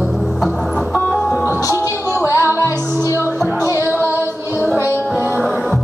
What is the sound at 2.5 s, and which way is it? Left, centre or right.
Music, left.